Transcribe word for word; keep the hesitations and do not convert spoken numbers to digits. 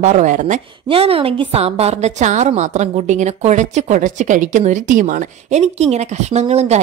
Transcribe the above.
സാമ്പാറുമായിരുന്നേ. ഞാനാണെങ്കിൽ സാമ്പാറിന്റെ ചാറ് മാത്രം കൂട്ടി ഇങ്ങനെ കുഴച്ച് കുഴച്ച് കഴിക്കുന്ന ഒരു ടീമാണ്. എനിക്കിങ്ങനെ കഷ്ണങ്ങളും